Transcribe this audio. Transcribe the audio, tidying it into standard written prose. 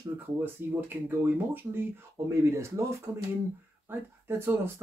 Core, see what can go emotionally, or maybe there's love coming in, right? That sort of stuff.